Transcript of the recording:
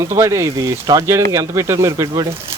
ఎంత పడి ఇది స్టార్ట్ చేయడానికి ఎంత పెట్టారు మీరు పెట్టుబడి?